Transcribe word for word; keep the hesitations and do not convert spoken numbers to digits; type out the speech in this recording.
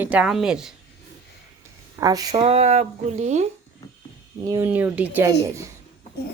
এটা আমের। আর সবগুলি নিউ নিউ ডিজাইনের।